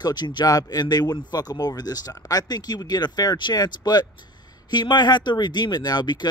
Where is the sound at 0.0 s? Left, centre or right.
Left.